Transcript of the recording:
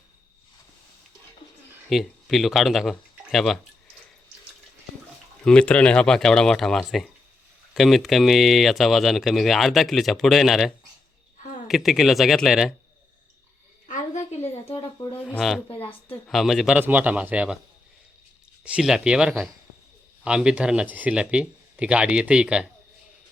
हे पिल्लू काढून दाखव. ह्या बा मित्रांनो, ह्या बा केवढा मोठा मास आहे. कमीत कमी याचा वजन कमी कमी अर्धा किलोच्या पुढे येणार आहे. हा. किती किलोचा घेतलाय रे? अर्धा किलोचा थोडा पुढं 20 रुपये जास्त. हा, म्हणजे बराच मोठा मासा आहे. बा शिलापी आहे बरं काय, आंबी धरणाची शिलापी. ती गाडी येते काय.